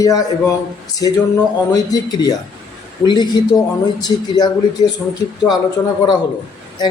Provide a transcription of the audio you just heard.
এবং সেজন্য অনৈতিক ক্রিয়া। উল্লিখিত অনৈচ্ছিক ক্রিয়াগুলিকে সংক্ষিপ্ত আলোচনা করা হলো। 1।